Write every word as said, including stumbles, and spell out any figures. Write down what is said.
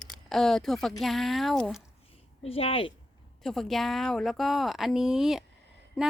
เอ่อถั่วฝักยาว ไม่ใช่ ถั่วฝักยาวแล้วก็อันนี้ น่า